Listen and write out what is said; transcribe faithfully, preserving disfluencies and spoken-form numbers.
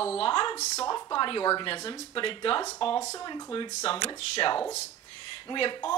A lot of soft body organisms, but it does also include some with shells. And we have all